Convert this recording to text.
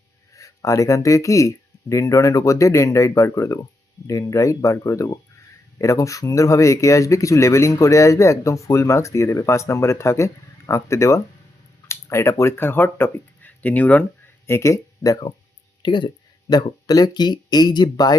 আর এখান থেকে কি ডেনড্রনের উপর দিয়ে ডেনড্রাইট বার করে দেবো, ডেনড্রাইট বার করে দেবো। এরকম সুন্দরভাবে এঁকে আসবে, কিছু লেবেলিং করে আসবে, একদম ফুল মার্কস দিয়ে দেবে। 5 নম্বরে থাকে আঁকতে দেওয়া। আর এটা পরীক্ষার হট টপিক যে নিউরন এঁকে দেখাও, ঠিক আছে। দেখো তাহলে কি এই যে বাইরে।